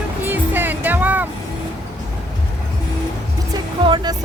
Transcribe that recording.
Çok iyisin. Devam. Bir tek kornası.